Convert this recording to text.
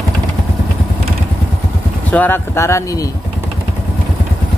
Suara getaran ini.